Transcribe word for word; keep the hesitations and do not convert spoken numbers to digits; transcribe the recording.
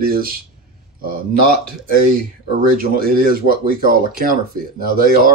Is uh, not a original. It is what we call a counterfeit. Now they are.